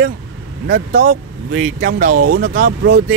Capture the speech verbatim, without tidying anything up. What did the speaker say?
Nó tốt vì trong đậu hũ nó có protein.